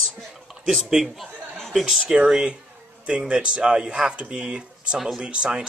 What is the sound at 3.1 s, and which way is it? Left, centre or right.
Speech, centre.